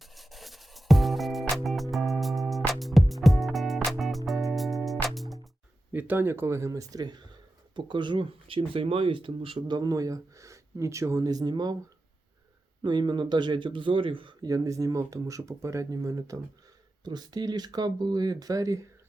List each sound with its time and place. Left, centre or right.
0.0 s music: centre
5.9 s speech: right
7.0 s speech: right
7.8 s speech: right
9.9 s speech: right
12.8 s speech: right
14.4 s speech: right
17.0 s speech: right